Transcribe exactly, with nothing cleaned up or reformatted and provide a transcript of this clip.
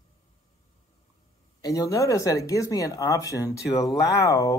And you'll notice that it gives me an option to allow